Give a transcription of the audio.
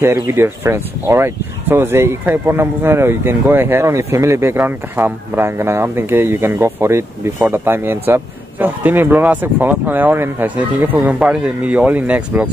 Share with your friends. Alright, so je ikhai porna muchungnai, you can go ahead. Norokni family background kaham, rang gwnang amtwi khe you can go for it before the time ends up. So tini vlog no aswk pholna thangnai, oro ni thaisini. Thank you for being part of me all in next vlog.